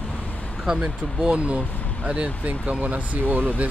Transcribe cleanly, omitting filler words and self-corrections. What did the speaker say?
Coming to Bournemouth, I didn't think I'm gonna see all of this.